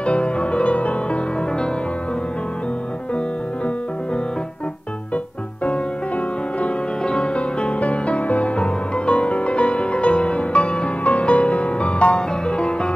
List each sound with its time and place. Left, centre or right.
0.0 s music: left
7.1 s music: centre